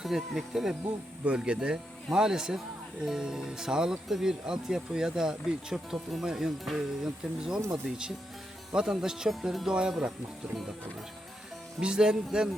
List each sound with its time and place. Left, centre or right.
0.0 s speech: centre
1.2 s speech: centre
1.5 s speech: centre
11.8 s speech: centre